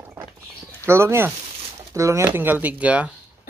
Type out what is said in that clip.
Telurnya tinggal 3.